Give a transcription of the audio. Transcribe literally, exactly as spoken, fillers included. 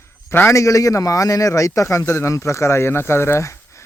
ಪ್ರಾಣಿಗಳಿಗೆ ನಮ್ಮ ಆನೆನೇ ರೈತ ಕಾಣ್ತದೆ ನನ್ನ ಪ್ರಕಾರ. ಏನಕ್ಕಾದ್ರೆ.